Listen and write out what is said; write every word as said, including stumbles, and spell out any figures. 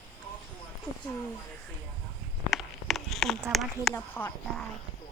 ก็คือ ผมสามารถ teleport ได้